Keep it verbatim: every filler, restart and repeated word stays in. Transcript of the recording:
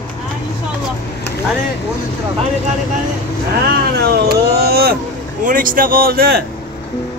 Ha, inshaalloh. Qani, qani, qani, qani. Ana, o'n ikkita qoldi.